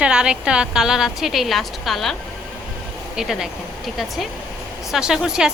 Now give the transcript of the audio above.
এটার আর একটা কালার আছে, এটাই লাস্ট কালার, এটা দেখেন, ঠিক আছে। আশা করছি।